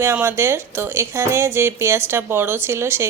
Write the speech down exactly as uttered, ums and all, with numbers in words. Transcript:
আমাদের। তো এখানে যে পেঁয়াজটা বড় ছিল সেই